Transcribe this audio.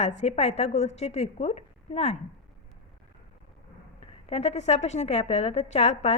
हे पायथागोरसचे त्रिकूट नाही. त्यानंतर तिसरा प्रश्न काय आपल्याला, तर 4, 5.